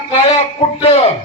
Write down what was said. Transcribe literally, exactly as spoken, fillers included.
काळ्या कुट्ट.